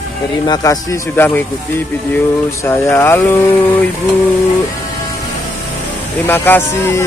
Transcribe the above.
Terima kasih sudah mengikuti video saya. Halo Ibu. Terima kasih.